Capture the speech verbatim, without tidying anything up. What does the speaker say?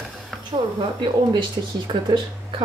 Çorba bir on beş dakikadır.